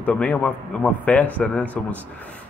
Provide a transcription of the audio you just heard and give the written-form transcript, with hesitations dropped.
Também é uma festa, né? Somos